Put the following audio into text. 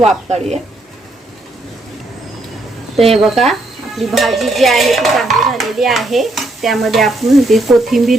वाफ काढूया. तर हे बघा, आपली भाजी जी आहे ती चांगली झालेली आहे. त्यामध्ये आपण ती कोथिंबीर.